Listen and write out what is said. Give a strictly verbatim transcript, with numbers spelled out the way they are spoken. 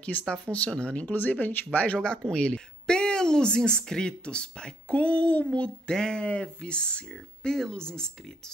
Que está funcionando. Inclusive, a gente vai jogar com ele. Pelos inscritos, pai, como deve ser. Pelos inscritos.